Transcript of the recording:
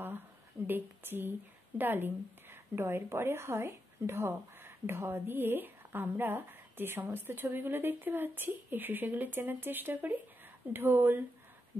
ডেকচি, ডালিম। ডয়ের পরে হয় ঢ। ঢ দিয়ে আমরা যে সমস্ত ছবিগুলো দেখতে পাচ্ছি এসে সেগুলো চেনার চেষ্টা করি। ঢোল।